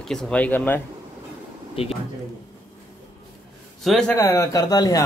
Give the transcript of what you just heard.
की सफाई करना है, ठीक है। सुरेश करता लिया।